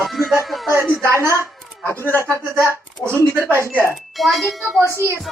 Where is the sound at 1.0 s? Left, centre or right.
Right.